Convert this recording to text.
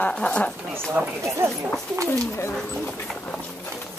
He's looking at you.